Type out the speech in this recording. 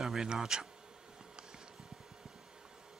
较为拉长。